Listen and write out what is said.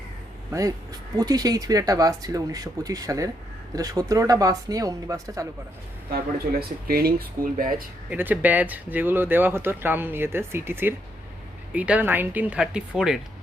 মানে 25 এইচপির একটা বাস ছিল 1925 সালের, যেটা 17টা বাস নিয়ে অমনি বাসটা চালু করা হয়। তারপরে চলে আসছে training school batch. এটা হচ্ছে ব্যাচ যেগুলো দেওয়া হতো ট্রাম ইয়েতে সিটিসির। এইটা 1934-এর।